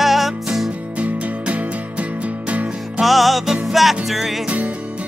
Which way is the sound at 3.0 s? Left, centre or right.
Centre.